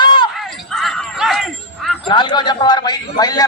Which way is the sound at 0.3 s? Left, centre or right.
Centre.